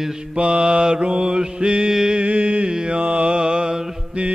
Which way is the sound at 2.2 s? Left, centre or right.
Right.